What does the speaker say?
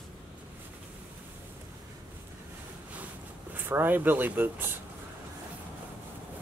Fry Billy Boots.